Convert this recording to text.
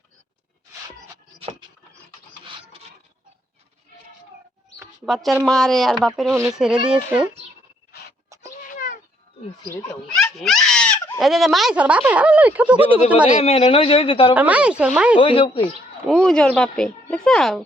বাচ্চার মারে আর বাপের হলো ছেড়ে দিয়েছে। এই যে মাই সর বাপে, আরে খাতো দিব তোমারে। আর মাই সর, মাই ও জোর বাপে, দেখছো?